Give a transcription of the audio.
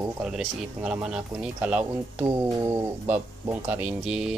Kalau dari segi pengalaman aku nih, kalau untuk bab bongkar engine.